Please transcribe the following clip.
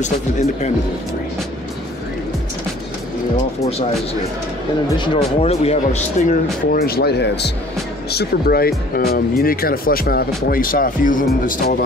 Selected independently. We have all four sizes here. In addition to our Hornet, we have our Stinger 4-inch light heads. Super bright, unique kind of flush mount up point. You saw a few of them installed.